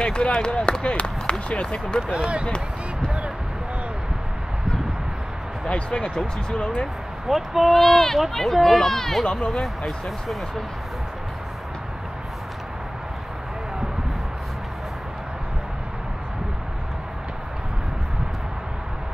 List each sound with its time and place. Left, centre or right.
0.0 s speech: left
5.7 s speech: left
7.2 s speech: centre
7.7 s speech: centre